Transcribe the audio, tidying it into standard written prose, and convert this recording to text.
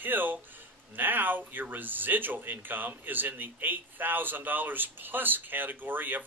Hill, now your residual income is in the $8,000 plus category of